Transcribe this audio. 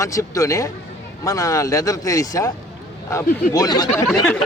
కాన్సెప్ట్తోనే మన leather Teresa బోల్డ్.